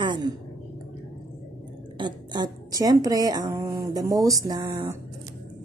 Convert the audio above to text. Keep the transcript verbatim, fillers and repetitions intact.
At, at syempre, ang the most na